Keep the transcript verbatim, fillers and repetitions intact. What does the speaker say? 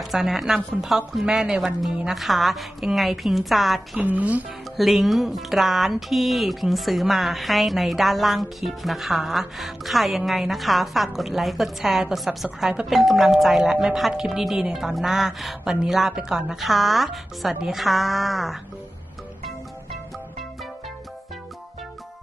จะแนะนำคุณพ่อคุณแม่ในวันนี้นะคะ ยังไงพิงจะทิ้งลิงก์ร้านที่พิงซื้อมาให้ในด้านล่างคลิปนะคะ ค่ะยังไงนะคะ ฝากกดไลค์กดแชร์กด subscribe เพื่อเป็นกำลังใจและไม่พลาดคลิปดีๆในตอนหน้า วันนี้ลาไปก่อนนะคะ สวัสดีค่ะ